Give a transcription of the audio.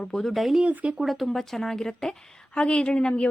ನೋಡ್ಬೋದು. ಡೈಲಿ ಯೂಸ್ಗೆ ಕೂಡ ತುಂಬ ಚೆನ್ನಾಗಿರುತ್ತೆ. ಹಾಗೆ ಇದರಲ್ಲಿ ನಮಗೆ.